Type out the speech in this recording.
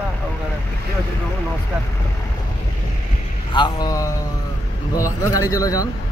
ଆଉ କାଣା? ଠିକ୍ ଅଛି ପ୍ରଭୁ, ନମସ୍କାର। ଆଉ ବାବା ତ ଗାଡ଼ି ଚଲଉଛନ୍।